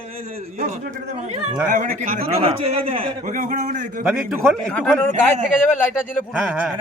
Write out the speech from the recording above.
ভাবি একটু খোল, একটু খোল। গায়ে থেকে যাবে, লাইটার জেলে পুড়ে। হ্যাঁ।